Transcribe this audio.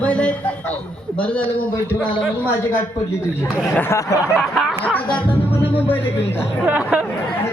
मुंबईला आहे? बरं झालं मुंबईत ठेवून आला म्हणून माझी गाठ पडली तुझी. आता जाताना मला मुंबईला घेऊन जा.